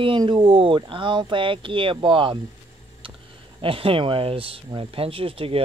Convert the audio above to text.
Dude. Oh, fuck yeah, Bob. Anyways, when it pinches together.